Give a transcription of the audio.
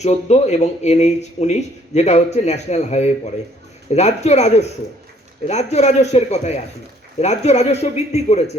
14 এবং NH 19, যেটা হচ্ছে ন্যাশনাল হাইওয়ে পড়ে। রাজ্য রাজস্বের কথায় আসি। রাজ্য রাজস্ব বৃদ্ধি করেছে।